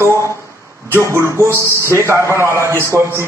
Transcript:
तो जो glucose 6 carbon वाला जिसको हम